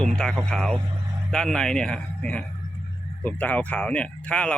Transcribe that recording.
ตุ่มตาขาวๆด้านในเนี่ยฮะนี่ฮะ ตุ่มตาขาวๆเนี่ยถ้าเรา